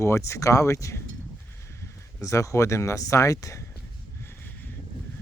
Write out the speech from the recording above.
Кого цікавить, заходимо на сайт.